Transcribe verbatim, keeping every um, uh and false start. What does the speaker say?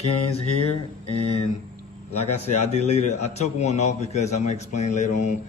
Cans here, and like I said, I deleted, I took one off because I'm gonna explain later on.